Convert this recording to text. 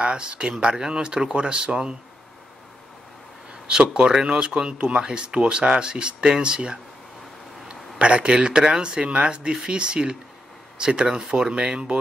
Paz que embargan nuestro corazón. Socórrenos con tu majestuosa asistencia para que el trance más difícil se transforme en